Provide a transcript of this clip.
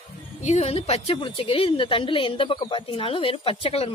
இது வந்து பச்சை புளிச்சக்கீரை. இந்த தண்டுல எந்த பக்கம் பார்த்தீங்கன்னாலும் வெறும் பச்சை கலர்.